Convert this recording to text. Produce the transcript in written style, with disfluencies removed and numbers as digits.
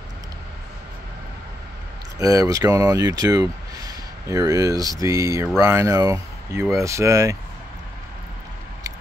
Hey, what's going on, YouTube? Here is the Rhino USA.